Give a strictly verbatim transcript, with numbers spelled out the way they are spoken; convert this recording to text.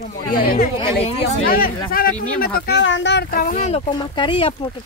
¿Sabe, sabe cómo me tocaba andar trabajando con mascarilla? Porque